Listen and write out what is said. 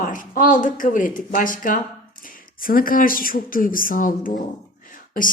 Aldık, kabul ettik. Başka? Sana karşı çok duygusal bu.